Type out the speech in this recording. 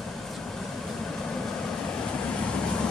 (no speech)